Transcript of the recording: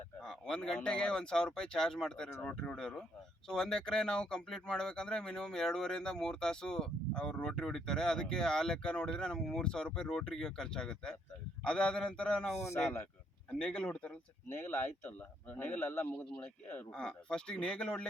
ಒಂದ್ ಗಂಟೆಗೆ 1000 ರೂಪಾಯಿ ಚಾರ್ಜ್ ಮಾಡ್ತಾರೆ ರೋಟ್ರಿ ಹೊಡೆಯೋರು. ಸೊ ಒಂದ್ ಎಕರೆ ನಾವು ಕಂಪ್ಲೀಟ್ ಮಾಡ್ಬೇಕಂದ್ರೆ ಮಿನಿಮಮ್ 2.5ರಿಂದ 3 ತಾಸು ಅವ್ರು ರೋಟ್ರಿ ಹೊಡಿತಾರೆ. ಅದಕ್ಕೆ ಆ ಲೆಕ್ಕ ನೋಡಿದ್ರೆ ನಮ್ಗೆ 3000 ರೂಪಾಯಿ ರೋಟ್ರಿಗೆ ಖರ್ಚಾಗುತ್ತೆ. ಅದಾದ ನಂತರ ನಾವು ಸಾಲ ಹಾಕೋದು. ನೇಗಿಲ್ ಹೊಡ್ತಾರಲ್ಲ ಸರ್? ನೇಗಿಲು ಆಯ್ತಲ್ಲ, ನೇಗಿಲೆಲ್ಲ ಮುಗಿದ ಮೂಲಕ್ಕೆ. ಫಸ್ಟಿಗೆ ನೇಗಿಲ್ ಹೊಡ್ಲಿಕ್ಕೆ.